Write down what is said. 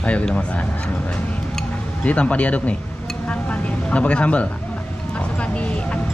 Ayo kita makan. Jadi tanpa diaduk nih? Tanpa diaduk. Nggak pakai sambal? Nggak suka diaduk.